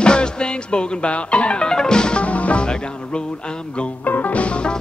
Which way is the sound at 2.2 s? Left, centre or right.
Left.